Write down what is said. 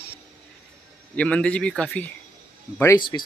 ये मंदिर जी भी काफ़ी बड़े स्पेस।